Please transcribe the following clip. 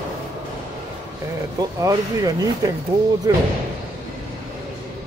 RB が2.50。